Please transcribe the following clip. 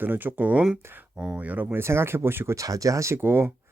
조금 여러분이 생각해 보시고 자제하시고.